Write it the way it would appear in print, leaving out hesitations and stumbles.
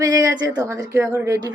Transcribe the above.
বেজে গেছে, তো আমাদেরকে এখন রেডি।